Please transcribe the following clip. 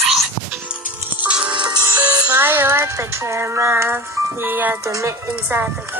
Smile at the camera. You got the mittens at the